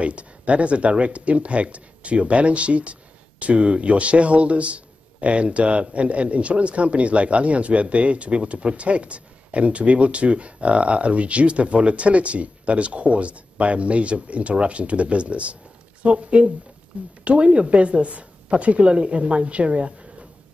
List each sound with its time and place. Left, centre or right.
0.0 s speech: right